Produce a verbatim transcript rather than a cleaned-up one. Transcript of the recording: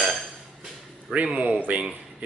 Removing.